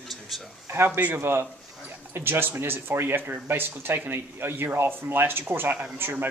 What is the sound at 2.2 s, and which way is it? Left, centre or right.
Speech, right.